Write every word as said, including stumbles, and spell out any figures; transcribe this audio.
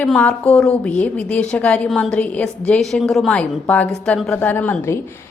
Marco Rubio വിദേശകാര്യമന്ത്രി S ജയശങ്കറുമായും Pakistan പ്രധാനമന്ത്രി.